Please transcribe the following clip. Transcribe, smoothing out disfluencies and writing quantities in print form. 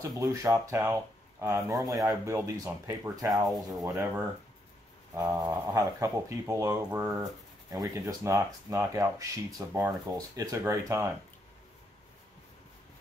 It's a blue shop towel. Normally I build these on paper towels or whatever. I'll have a couple people over and we can just knock out sheets of barnacles. It's a great time.